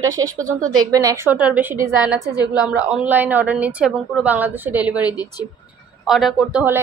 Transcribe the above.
শেষ পর্যন্ত দেখবেন। 100টার বেশি ডিজাইন আছে যেগুলো আমরা অনলাইনে অর্ডার নিচ্ছি এবং পুরো বাংলাদেশে ডেলিভারি দিচ্ছি। অর্ডার করতে হলে।